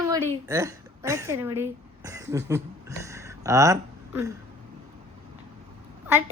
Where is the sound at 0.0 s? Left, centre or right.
Centre.